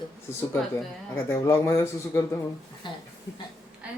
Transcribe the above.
सुसू करतोय. अगं, त्या व्लॉग मध्ये सुसू करतोय म्हणून. आणि.